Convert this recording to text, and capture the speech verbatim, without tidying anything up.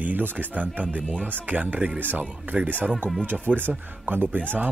Vinilos que están tan de modas que han regresado. Regresaron con mucha fuerza cuando pensábamos.